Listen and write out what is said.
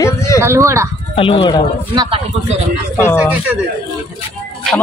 ᱟᱹᱞᱩᱣᱟᱲᱟ᱾ ᱟᱹᱞᱩᱣᱟᱲᱟ᱾ ᱚᱱᱟ ᱠᱟᱴᱤᱠᱩᱞ ᱥᱮᱫ ᱨᱮ ᱢᱮᱱᱟᱜᱼᱟ᱾ ᱚ᱾